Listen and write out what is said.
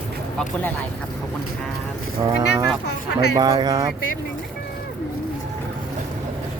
ขอบคุณหลายๆครับ ขอบคุณครับ ครับ บ๊ายบายครับ แป๊บนึงนะคะ